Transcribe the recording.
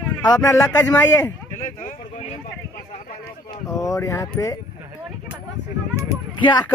अब अपना लक आजमाइए। और यहाँ पे क्या।